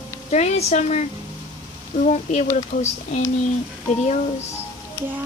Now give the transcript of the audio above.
During the summer, we won't be able to post any videos. Yeah.